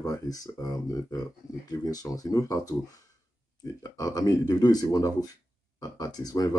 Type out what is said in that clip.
He's delivering songs. He knows how to. I mean, Davido is a wonderful artist. Whenever